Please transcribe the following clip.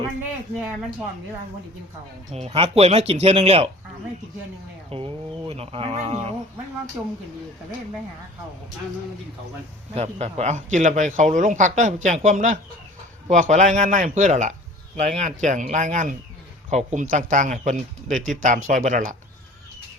มันเด้แม่มันพร้อมนี่ว่าบ่ได้กินข้าว โอ้หากล้วยมากินเที่ยนึงแล้ว หาไม่กินเทื่อนึงแล้ว โอ้ยเนาะเอา มันไม่หิวมันว่าจมขึ้นดีก็เลยไปหาเขา มามากินเขากัน ครับครับเอากินแล้วไปเขาโรงพักนะไปแจ้งความนะเพราะว่าขอยรายงานนายอำเภอแล้วล่ะรายงานแจ้งรายงานเขากลุ่มต่างๆให้เพิ่นได้ติดตามซอยเบิดแล้วล่ะ